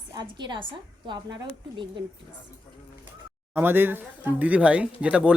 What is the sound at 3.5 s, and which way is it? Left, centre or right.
Speech, centre.